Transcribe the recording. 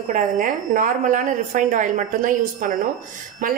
கூடாதுங்க. நார்மலான refined oil மட்டும்தான் யூஸ் பண்ணணும்.